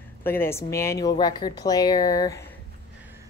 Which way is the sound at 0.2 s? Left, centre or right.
Centre.